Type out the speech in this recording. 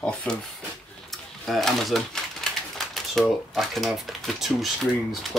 off of Amazon, so I can have the two screens.